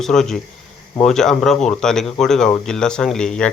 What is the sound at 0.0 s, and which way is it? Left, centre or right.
Speech, centre.